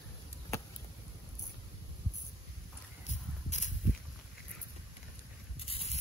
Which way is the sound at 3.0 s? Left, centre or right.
Left.